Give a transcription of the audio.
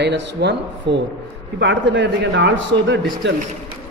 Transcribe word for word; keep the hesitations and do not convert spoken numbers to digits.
Minus one four. இப்போ அடுத்து என்ன கேட்டிருக்கேன்? Also the distance.